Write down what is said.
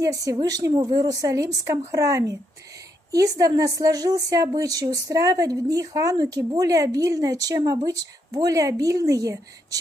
Всевышнему в Иерусалимском храме. Издавна сложился обычай устраивать в дни Хануки более обильные, чем